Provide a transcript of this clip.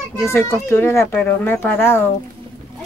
Yo soy costurera, pero me he parado.